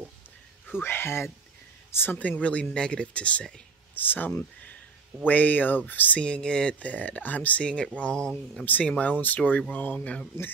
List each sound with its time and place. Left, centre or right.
0.7 s speech: left
2.1 s speech: left
3.9 s speech: left
6.2 s speech: centre